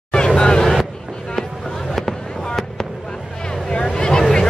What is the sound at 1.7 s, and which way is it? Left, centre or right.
Fireworks, centre.